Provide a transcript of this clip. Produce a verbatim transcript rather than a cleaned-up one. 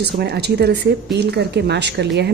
जिसको मैंने अच्छी तरह से पील करके मैश कर लिया है।